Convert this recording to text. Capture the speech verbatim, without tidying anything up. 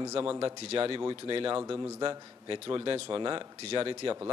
Aynı zamanda ticari boyutunu ele aldığımızda petrolden sonra ticareti yapılan